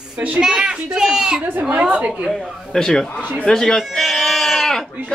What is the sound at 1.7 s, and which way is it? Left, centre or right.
Speech, right.